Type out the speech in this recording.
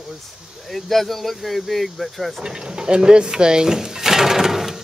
It doesn't look very big, but trust me. And this thing.